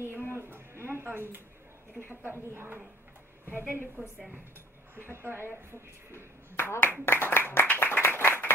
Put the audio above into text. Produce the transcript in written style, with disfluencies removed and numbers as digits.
Mantonnier اللي كنحطو عليه هنايا، هذا le coussin نحطو على فوق كتفنا.